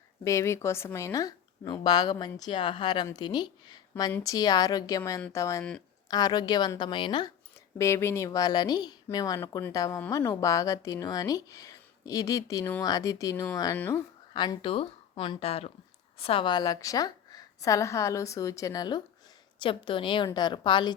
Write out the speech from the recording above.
Baby కోసమైనా నువ్వు బాగా మంచి ఆహారం తిని మంచి ఆరోగ్యవంతమైన బేబీని ఇవ్వాలని మేము అనుకుంటామమ్మ, నువ్వు బాగా తిను అని ఇది తిను అది తిను అంటూ ఉంటారు. 1.25 లక్ష సలహాలు సూచనలు చెప్తూనే ఉంటారు. పాలి.